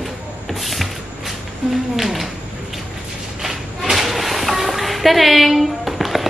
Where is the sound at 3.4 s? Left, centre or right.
Centre.